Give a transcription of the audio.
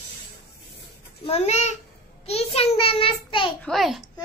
Mummy, ती शेंगदाणा असते. होय.